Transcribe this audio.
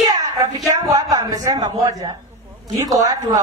Rafiki yangu hapa amesema moja, iko watu.